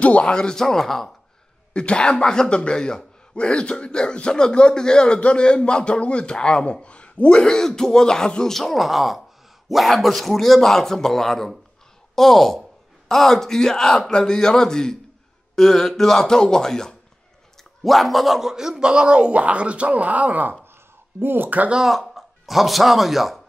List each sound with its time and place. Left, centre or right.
0.0 s speech: left
0.3 s speech: centre
1.7 s speech: left
8.5 s a man's voice: centre
17.8 s speech: centre; by 20.5 s right
21.2 s speech: right
21.8 s speech: centre